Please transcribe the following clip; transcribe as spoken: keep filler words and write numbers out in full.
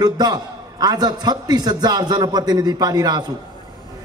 विरुद्ध आज छत्तीस हजार जनप्रतिनिधि पालिरहेको छु।